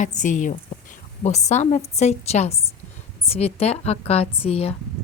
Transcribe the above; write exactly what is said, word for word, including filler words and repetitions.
Бо саме в цей час цвіте акація.